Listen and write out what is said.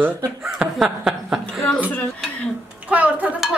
Krem sürün. Koy ortada koy.